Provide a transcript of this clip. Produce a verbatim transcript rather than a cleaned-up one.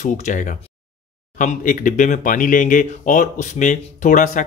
सूख जाएगा। हम एक डिब्बे में पानी लेंगे और उसमें थोड़ा सा।